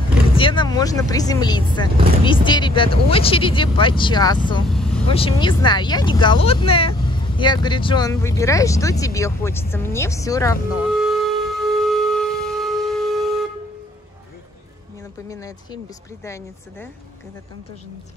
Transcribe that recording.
Где нам можно приземлиться? Везде, ребят, очереди по часу. В общем, не знаю, я не голодная. Я говорю: Джон, выбирай, что тебе хочется. Мне все равно. Мне напоминает фильм «Бесприданница», да? Когда там тоже.